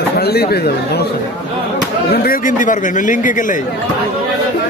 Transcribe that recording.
ছাড়লেই পেয়ে যাবেন, সমস্যা নেই। ওখান থেকেও কিনতে পারবেন ওই লিঙ্কে গেলেই।